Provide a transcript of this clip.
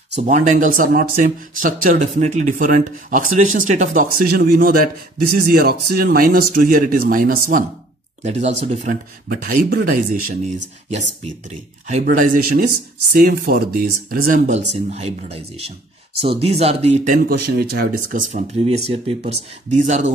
So bond angles are not same, structure definitely different. Oxidation state of the oxygen, we know that this is here oxygen -2, here it is -1. That is also different. But hybridization is sp3. Hybridization is same for these, resembles in hybridization. So these are the 10 questions which I have discussed from previous year papers. These are the